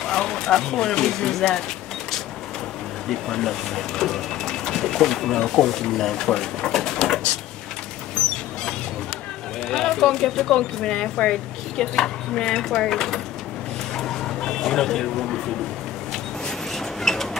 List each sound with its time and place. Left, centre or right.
0.0 s speech: centre
3.1 s speech: centre
8.2 s dog: centre
9.7 s speech: centre
13.9 s vehicle: centre
14.6 s speech: centre
16.7 s a sound: centre